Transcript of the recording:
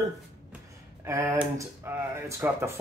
And it's got the